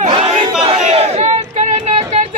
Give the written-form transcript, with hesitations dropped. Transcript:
शेतकऱ्यांना कर्ज.